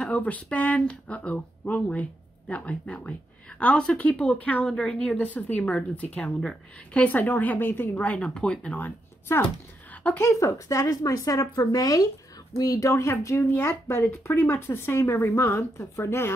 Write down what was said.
Overspend. Uh-oh, wrong way. That way, that way. I also keep a little calendar in here. This is the emergency calendar, in case I don't have anything to write an appointment on. So, okay, folks, that is my setup for May. We don't have June yet, but it's pretty much the same every month for now.